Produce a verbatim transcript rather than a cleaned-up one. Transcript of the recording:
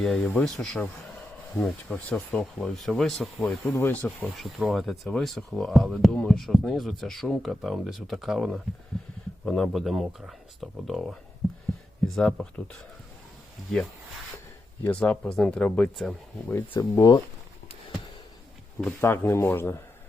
Я її висушив. Ну, типу, все сохло і все висохло, і тут висохло, якщо трогати, це висохло, але думаю, що знизу ця шумка, там десь отака вона, вона буде мокра стопудово. І запах тут є. Є запах, з ним треба битися. Битися, бо, бо так не можна.